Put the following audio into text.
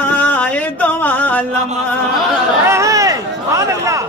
दो आलम।